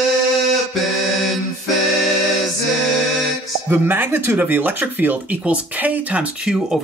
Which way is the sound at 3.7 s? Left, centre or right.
Right.